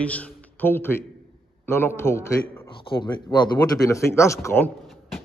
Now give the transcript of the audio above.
Pulpit. No, not pulpit. I call it. Well, there would have been a thing. That's gone.